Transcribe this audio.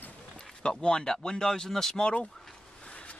Got wind up windows in this model.